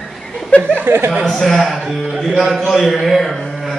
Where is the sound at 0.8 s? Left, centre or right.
Right.